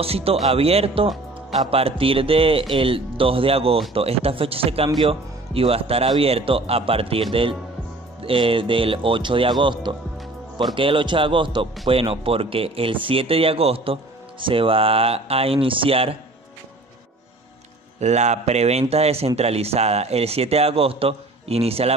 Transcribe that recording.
Depósito abierto a partir del 2 de agosto. Esta fecha se cambió y va a estar abierto a partir del 8 de agosto. ¿Por qué el 8 de agosto? Bueno, porque el 7 de agosto se va a iniciar la preventa descentralizada. El 7 de agosto inicia la